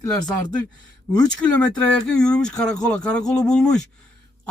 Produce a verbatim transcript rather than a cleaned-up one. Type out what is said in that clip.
Artık üç kilometre yakın yürümüş karakola. Karakolu bulmuş.